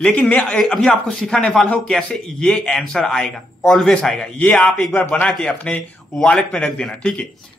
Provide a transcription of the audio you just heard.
लेकिन मैं अभी आपको सिखाने वाला हूँ कैसे ये आंसर आएगा, ऑलवेज आएगा। ये आप एक बार बना के अपने वॉलेट में रख देना, ठीक है।